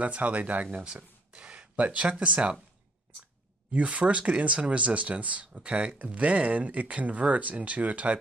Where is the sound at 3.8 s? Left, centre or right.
Right.